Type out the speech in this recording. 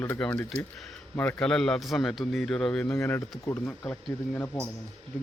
എടുക്കാൻ വേണ്ടിയിട്ട് മഴക്കാലം അല്ലാത്ത സമയത്ത് നീരുറവിൽ നിന്ന് ഇങ്ങനെ എടുത്ത് കൊടുന്ന് കളക്ട് ചെയ്ത് ഇങ്ങനെ പോകണതാണ്. ഇത്.